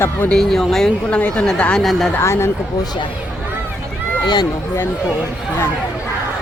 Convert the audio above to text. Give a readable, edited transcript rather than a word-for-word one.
Po ninyo, ngayon ko lang ito nadaanan, dadaanan ko po siya. Ayan, oh, yan po, oh, ayan.